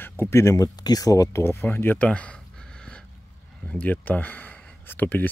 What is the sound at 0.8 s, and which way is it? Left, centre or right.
Speech, left.